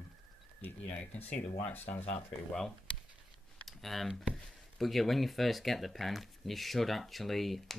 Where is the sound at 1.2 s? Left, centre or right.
Left.